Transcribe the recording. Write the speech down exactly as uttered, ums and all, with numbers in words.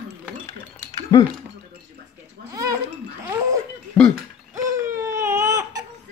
Bu. Bu.